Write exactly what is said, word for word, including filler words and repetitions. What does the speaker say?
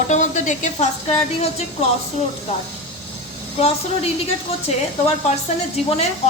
Bottom of the ডেকে first কার্ডই হচ্ছে cross road card. Cross road indicate করছে তোমার পার্সনের জীবনে।